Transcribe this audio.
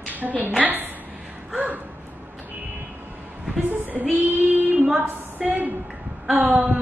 Okay, next. Oh, this is the Mopsig.